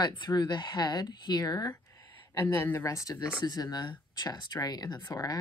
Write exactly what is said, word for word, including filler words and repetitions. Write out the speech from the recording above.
Cut through the head here, and then the rest of this is in the chest, right, in the thorax.